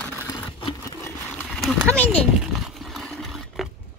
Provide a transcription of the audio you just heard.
Come in.